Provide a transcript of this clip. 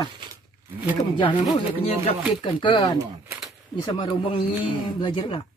Ya ke mejah ni mau, ya kena praktikkan kan. Ini sama rombong ini belajar lah.